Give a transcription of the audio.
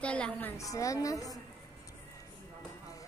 Las manzanas.